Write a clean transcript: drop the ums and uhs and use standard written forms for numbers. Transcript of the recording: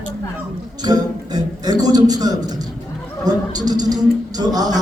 좋아요. 네, 에코 좀 추가 부탁드립니다. One, two, two, two, two, two.